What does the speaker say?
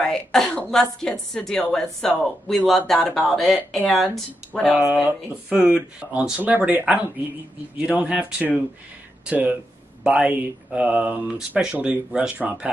Less kids to deal with, so we love that about it. And what else, baby? The food on Celebrity, you don't have to buy specialty restaurant.